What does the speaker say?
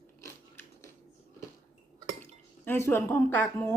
ในส่วนของกากหมู